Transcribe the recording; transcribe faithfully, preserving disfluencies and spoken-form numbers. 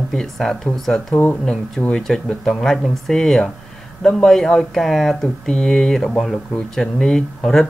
ពាក្យសាធុសាធុ និងជួយចុចប៊ូតុង Like និង Share ដើម្បីឲ្យការទស្សន៍ទាយរបស់លោកគ្រូចិននេះរឹត។